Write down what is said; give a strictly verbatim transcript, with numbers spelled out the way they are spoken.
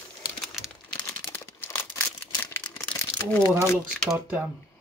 Oh, that looks goddamn.